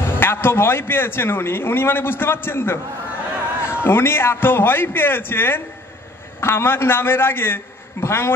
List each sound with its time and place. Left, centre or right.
0.0 s a man's voice: left